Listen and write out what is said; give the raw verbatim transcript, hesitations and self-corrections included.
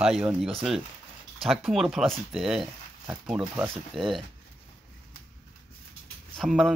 과연 이것을 작품으로 팔았을 때, 작품으로 팔았을 때 삼만 원.